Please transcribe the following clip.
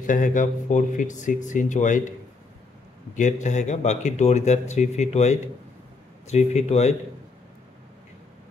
रहेगा 4 feet 6 inch wide gate रहेगा। बाकी डोर इधर 3 feet wide, 3 feet wide.